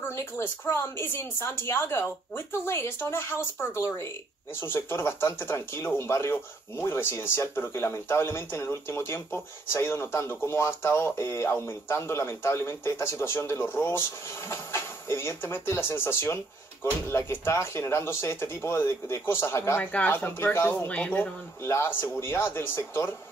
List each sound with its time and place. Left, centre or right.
0.0 s a woman's voice: left
19.8 s a woman's voice: centre
21.6 s speech: left